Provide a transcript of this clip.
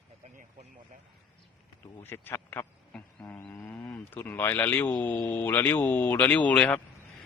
แต่ตอนนี้คนหมดแล้ว ดูชัดๆครับ ทุ่นลอยละลิ้วละลิ้วละลิ้วเลยครับ